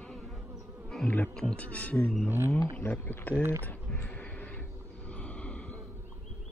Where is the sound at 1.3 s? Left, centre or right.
Centre.